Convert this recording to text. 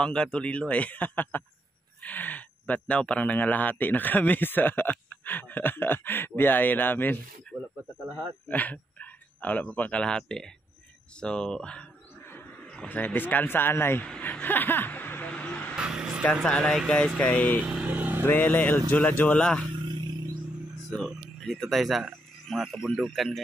Zamboanga to Liloy. But now parang nangalahati na kami sa biyahe namin. Wala pa ta kalahati. Ah, wala pa pang kalahati. So, kasi descansa anay. Descansa anay guys kay duele el Jola Jola. So, dito tayo sa mga kabundukan guys.